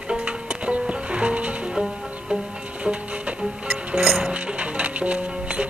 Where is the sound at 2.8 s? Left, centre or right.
Right.